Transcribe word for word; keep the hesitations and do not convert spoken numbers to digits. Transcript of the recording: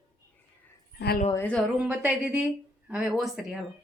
હાલો, હવે જો રૂમ બતાવી દીધી, હવે ઓસરી. હાલો.